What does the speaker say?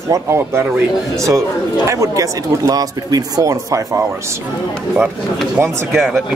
Watt-hour battery, so I would guess it would last between 4 and 5 hours. But once again, let me